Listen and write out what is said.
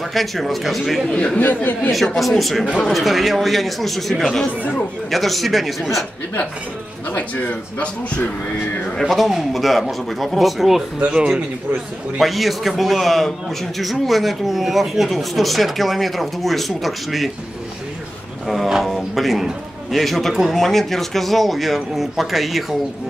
Заканчиваем рассказ или Нет, еще послушаем? Ну, просто я не слышу себя даже. Я даже себя не слышу. Ребят, давайте дослушаем и... И потом, да, может быть, вопросы. Вопрос. Даже Дима не просится курить. Поездка была очень тяжелая на эту охоту. 160 километров двое суток шли. Блин, я еще такой момент не рассказал. Я пока ехал